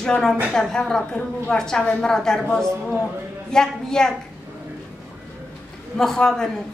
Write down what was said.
Jiyana min tev hev re kiribû, ber çavê min re derbas bû. Yek bi yek mixabin.